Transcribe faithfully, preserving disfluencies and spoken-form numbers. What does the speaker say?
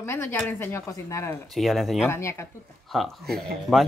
Lo menos ya le enseñó a cocinar a, Sí, ya le enseñó. A la niña Catuta. Ja, ju. Bye.